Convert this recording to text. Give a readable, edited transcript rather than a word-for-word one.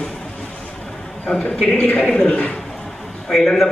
तो तिन्ही ठिकाणी फिरला. पहिल्यांदा.